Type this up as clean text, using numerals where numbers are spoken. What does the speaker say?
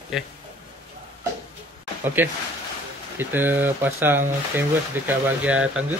Okey. Kita pasang canvas dekat bahagian tangga.